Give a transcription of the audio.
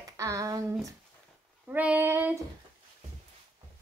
And red.